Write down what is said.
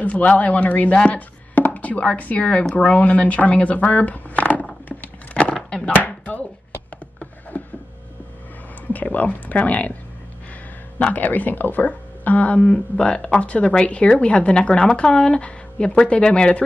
As well, I want to read that. 2 arcs here. I've grown, and then Charming is a Verb. I'm not, oh. Okay, well, apparently I knock everything over. But off to the right here, we have the Necronomicon. We have Birthday by Meredith.